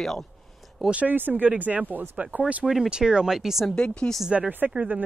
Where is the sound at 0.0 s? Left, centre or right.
Centre.